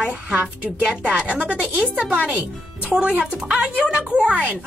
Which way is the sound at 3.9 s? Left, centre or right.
Centre.